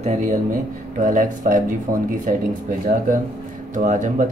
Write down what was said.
हैं Realme 12X 5G phone की settings पे जाकर। तो आज हम बता